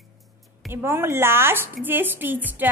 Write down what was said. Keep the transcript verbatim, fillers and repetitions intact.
এবং লাস্ট যে স্টিচটা।